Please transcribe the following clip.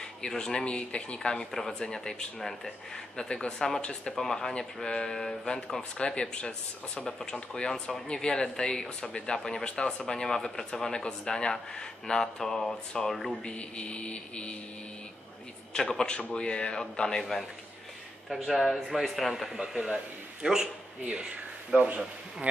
i różnymi technikami prowadzenia tej przynęty. Dlatego samo czyste pomachanie wędką w sklepie przez osobę początkującą niewiele tej osobie da, ponieważ ta osoba nie ma wypracowanego zdania na to, co lubi i czego potrzebuje od danej wędki. Także z mojej strony to chyba tyle. Już? I już. Dobrze.